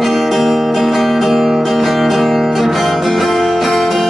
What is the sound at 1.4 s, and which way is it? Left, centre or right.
Music, centre.